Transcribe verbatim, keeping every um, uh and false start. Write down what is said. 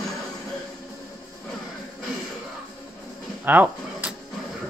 Au.